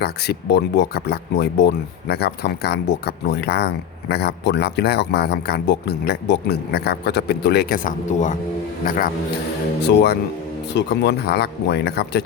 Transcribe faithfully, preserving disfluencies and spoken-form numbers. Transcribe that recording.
หลัก สิบ บนบวกกับหลักหน่วยบนนะครับทำการบวกกับหน่วยล่างนะครับ ผลลัพธ์ที่ได้ออกมาทำการบวก หนึ่ง และบวกหนึ่งนะครับก็จะเป็นตัวเลขแค่ สาม ตัวนะครับ ส่วนสูตรคำนวณหาหลักหน่วยนะครับจะ